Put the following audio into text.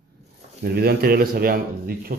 En el video anterior les había dicho